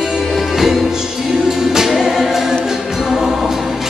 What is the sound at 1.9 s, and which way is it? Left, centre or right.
Music, centre.